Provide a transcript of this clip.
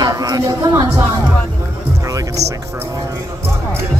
Come on, John. They're like in sync for a moment.